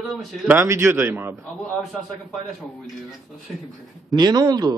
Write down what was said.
Ben videodayım abi. Abi sen sakın paylaşma bu videoyu. Ben sana söyleyeyim. Niye, ne oldu?